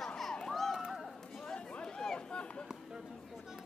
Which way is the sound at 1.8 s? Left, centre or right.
Left.